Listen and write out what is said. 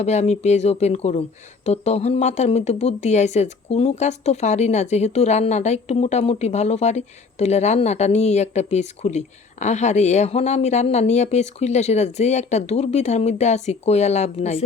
আমি page open করুম। তো তখন মাথার মধ্যে বুদ্ধি আইছে, কোনো কাজ তো পারি না, যেহেতু রান্নাটা একটু মোটামুটি ভালো পারি, তাহলে রান্নাটা নিয়েই একটা পেজ খুলি। আহারে, এখন আমি রান্না নিয়ে পেজ খুললে সেটা যে একটা দুর্বিধার মধ্যে আছি, কইয়া লাভ নাই।